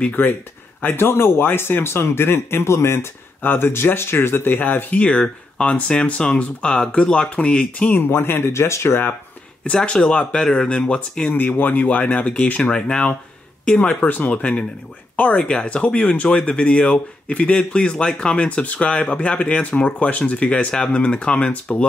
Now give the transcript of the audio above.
Be great. I don't know why Samsung didn't implement the gestures that they have here on Samsung's Good Lock 2018 one-handed gesture app. It's actually a lot better than what's in the OneUI navigation right now, in my personal opinion anyway. Alright guys, I hope you enjoyed the video. If you did, please like, comment, subscribe. I'll be happy to answer more questions if you guys have them in the comments below.